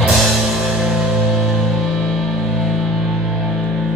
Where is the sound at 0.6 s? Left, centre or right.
Centre.